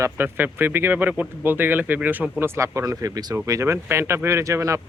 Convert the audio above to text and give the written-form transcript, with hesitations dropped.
আপনার ফেব্রিকের ব্যাপারে বলতে গেলে ফেব্রিক সম্পূর্ণ স্ল্যাব করানো ফেব্রিক্সের পেয়ে যাবেন। প্যান্টটা পেয়ে যাবেন।